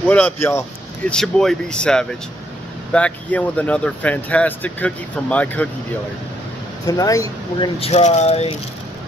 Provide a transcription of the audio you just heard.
What up, y'all? It's your boy B Savage, back again with another fantastic cookie from my cookie dealer. Tonight, we're gonna try.